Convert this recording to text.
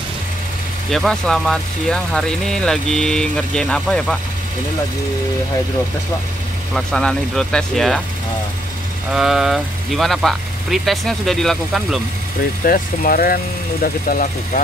Ya Pak, selamat siang. Hari ini lagi ngerjain apa ya Pak? Ini lagi hydrotest Pak. Pelaksanaan hydrotest ya. Gimana Pak? Pretestnya sudah dilakukan belum? Pretest kemarin udah kita lakukan.